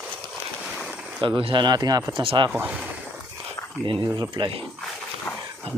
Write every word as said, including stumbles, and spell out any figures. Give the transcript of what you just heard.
Gagawin sana natin apat na sako. Hindi reply.